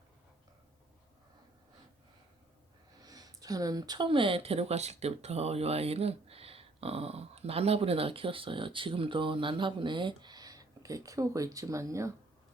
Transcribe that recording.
저는 처음에 데려갔을 때부터 이 아이는 난화분에다가 키웠어요. 지금도 난화분에 이렇게 키우고 있지만요.